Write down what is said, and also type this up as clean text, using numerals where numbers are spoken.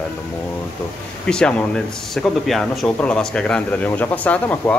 Bello, molto. Qui siamo nel secondo piano, sopra la vasca grande l'abbiamo già passata, ma qua